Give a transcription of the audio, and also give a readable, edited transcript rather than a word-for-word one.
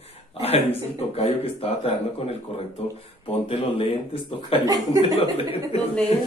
Ay, dice el tocayo que estaba trabajando con el corrector. Ponte los lentes, tocayo, ponte los lentes. Los lentes.